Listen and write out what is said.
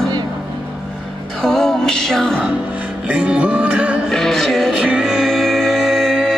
通向领悟的结局。